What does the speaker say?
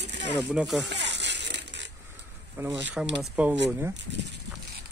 Mana bunaqa, mana shu hammasi pavloniya.